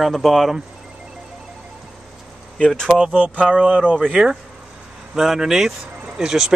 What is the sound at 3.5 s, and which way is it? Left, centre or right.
Speech, right.